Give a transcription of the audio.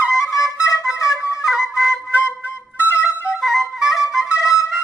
(no speech)